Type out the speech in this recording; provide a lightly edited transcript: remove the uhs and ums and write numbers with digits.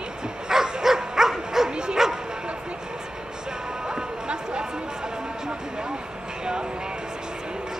Michi, du als nächstes? Machst du als nächstes? Ja.